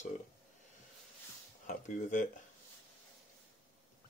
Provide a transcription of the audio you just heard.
So happy with it.